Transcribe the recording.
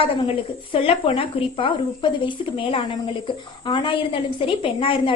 ஆகாதவங்களுக்கு, சொல்ல போனா குறிப்பா ஒரு 30 வயசுக்கு மேல ஆனவங்களுக்கு, ஆணா இருந்தாலும் சரி பெண்ணா இருந்தாலும்.